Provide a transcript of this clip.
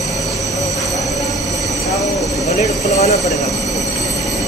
हाँ, वो बोनेट खुलवाना पड़ेगा।